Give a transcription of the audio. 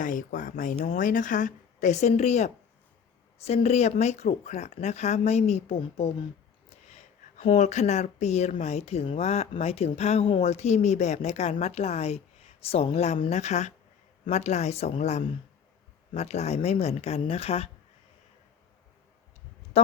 ญ่กว่าไหมน้อยนะคะ แต่เส้นเรียบ เส้นเรียบไม่ขรุขระนะคะ ไม่มีปุ่มปม โฮลคนาปีหมายถึงผ้าโฮลที่มีแบบในการมัดลายสองลำนะคะ มัดลายสองลำ มัดลายไม่เหมือนกันนะคะ